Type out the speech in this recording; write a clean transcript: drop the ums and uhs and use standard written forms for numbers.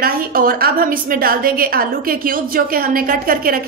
और अब हम इसमें डाल देंगे आलू के क्यूब जो कि हमने कट करके रखे।